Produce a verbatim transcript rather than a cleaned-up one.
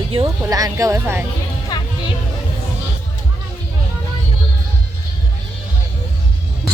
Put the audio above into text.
อยู่คนละอันก็ไวไฟ